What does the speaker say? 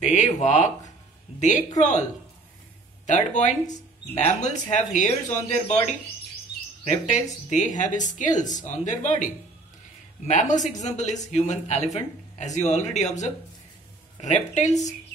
They walk, they crawl. Third point, mammals have hairs on their body. Reptiles, they have scales on their body. Mammals example is human, elephant, as you already observed. Reptiles,